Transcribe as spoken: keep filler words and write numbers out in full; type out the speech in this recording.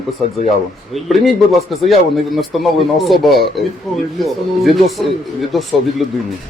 Писати заяву. Прийміть, будь ласка, заяву, не не встановлена особа е, Від кого? Від від, ос- від особи, від людини.